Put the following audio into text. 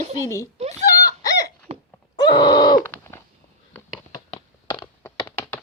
Chwili. Co?